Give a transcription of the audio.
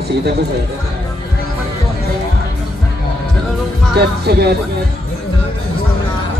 สีเต็มพิเศษ71